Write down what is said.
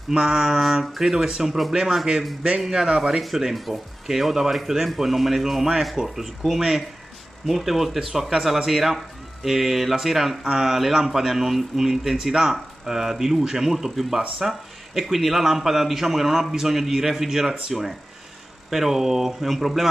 Ma credo che sia un problema che venga da parecchio tempo, che ho da parecchio tempo e non me ne sono mai accorto, siccome molte volte sto a casa la sera e la sera le lampade hanno un'intensità di luce molto più bassa e quindi la lampada diciamo che non ha bisogno di refrigerazione. Però è un problema.